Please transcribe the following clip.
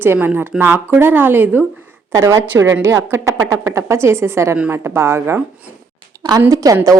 చేయమన్నారు. నాకు కూడా రాలేదు. తర్వాత చూడండి అక్క టప టప టప చేసేసారనమాట బాగా. అందుకే అంత.